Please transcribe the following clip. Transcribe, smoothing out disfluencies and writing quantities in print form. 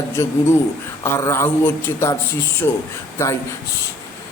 গুরু আর রাহু হচ্ছে তার শিষ্য। তাই।